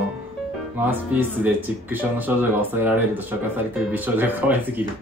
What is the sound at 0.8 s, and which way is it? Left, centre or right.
Speech, centre.